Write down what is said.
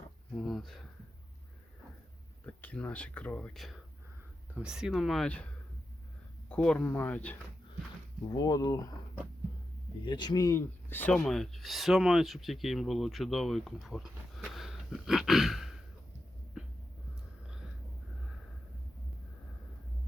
От. Такі наші кролики. Там сіно мають, корм мають, воду, ячмінь. Все мають, щоб тільки їм було чудово і комфортно.